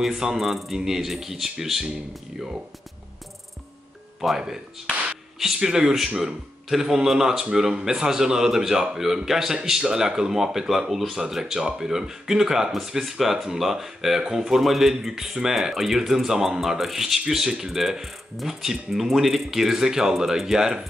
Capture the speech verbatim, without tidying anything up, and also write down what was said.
İnsanla dinleyecek hiçbir şeyim yok. Bye bitch. Hiçbiriyle görüşmüyorum. Telefonlarını açmıyorum, mesajlarına arada bir cevap veriyorum. Gerçekten işle alakalı muhabbetler olursa direkt cevap veriyorum. Günlük hayatımda, spesifik hayatımda, e, konforuma ve lüksüme ayırdığım zamanlarda hiçbir şekilde bu tip numunelik gerizekalılara yer